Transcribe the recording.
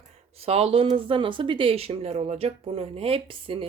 Sağlığınızda nasıl bir değişimler olacak? Bunun hepsini.